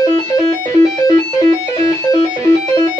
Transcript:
(no speech)